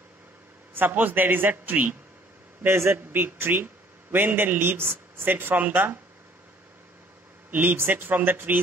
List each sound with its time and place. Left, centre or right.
0.7 s speech: right
2.6 s a man's voice: right
7.5 s speech: right